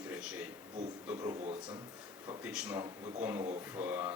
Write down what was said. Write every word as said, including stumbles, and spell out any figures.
Речей був добровольцем, фактично виконував е,